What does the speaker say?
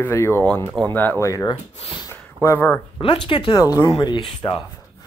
Video on that later. However, let's get to the Lumity stuff.